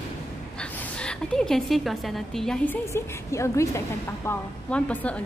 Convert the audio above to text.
I think you can save your sanity. Yeah, he said, see, he agrees that can tapao. One person.